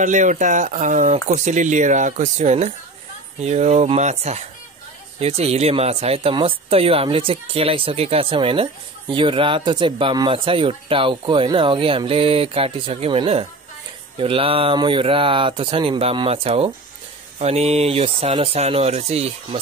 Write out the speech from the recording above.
एउटा कोसेली लिएर आएको छु हैन। यो माछा, यो चाहिँ हिले माछा है त। मस्त यो हामीले चाहिँ केलाइसकेका छौँ हैन। यो रातो चाहिँ बाम माछा, यो टाउको हैन, अघि हामीले काटिसक्यौँ हैन। यो लामो यो रातो छ नि बाम माछा हो। अनि यो सानो सानोहरू चाहिँ।